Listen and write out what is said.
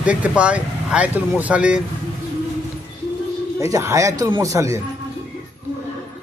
দেখতে পাই হায়াতুল মুরসালিন, এই যে হায়াতুল মুরসালিন।